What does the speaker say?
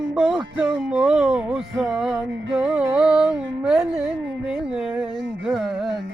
Bıktım usandım elin dilinden.